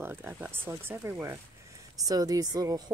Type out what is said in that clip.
I've got slugs everywhere. So these little